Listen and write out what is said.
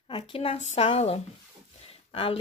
Aqui na sala, a